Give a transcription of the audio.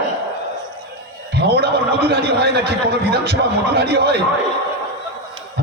ভাঙড় আবার মধুর হাড়ি হয় নাকি? কোন বিধানসভা মধুর হাড়ি হয়?